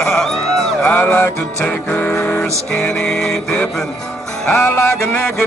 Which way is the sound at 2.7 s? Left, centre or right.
Centre.